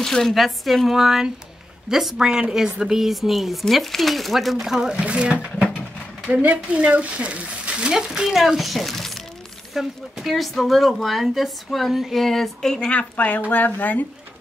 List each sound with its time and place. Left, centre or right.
0.0 s speech: centre
4.9 s speech: centre
12.9 s speech: left